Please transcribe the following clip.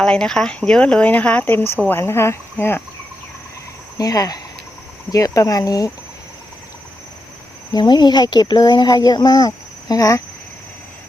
อะไรนะคะ เยอะเลยนะคะ เต็มสวนนะคะ เนี่ย นี่ค่ะ เยอะประมาณนี้ ยังไม่มีใครเก็บเลยนะคะ เยอะมากนะคะ